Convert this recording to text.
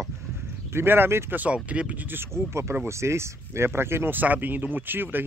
Primeiramente, pessoal, queria pedir desculpa para vocês, para quem não sabe ainda o motivo da